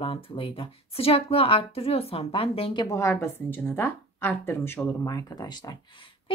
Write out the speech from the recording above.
Orantılıydı. Sıcaklığı arttırıyorsam ben denge buhar basıncını da arttırmış olurum arkadaşlar.